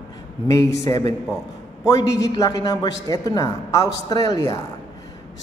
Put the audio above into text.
May 7 po. 4-digit lucky numbers, eto na, Australia.